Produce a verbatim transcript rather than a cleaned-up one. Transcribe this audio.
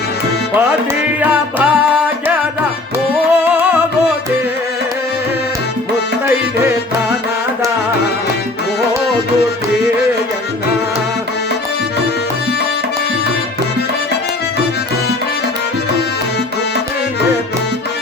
ಪತಿಯ ಭಾಗ್ಯದ ಹೋಗೋದೆ ಮುತ್ತೈದೆ ತನದ ಮೋಗುತೆಯನ್ನ. ಮುತ್ತೈದೆ.